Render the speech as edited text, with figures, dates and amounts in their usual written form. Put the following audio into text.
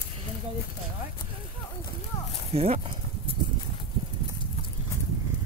We're going to go this way, right? Yeah.